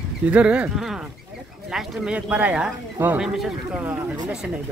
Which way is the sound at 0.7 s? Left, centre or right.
Centre.